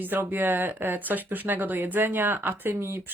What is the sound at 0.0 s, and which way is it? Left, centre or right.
Speech, right.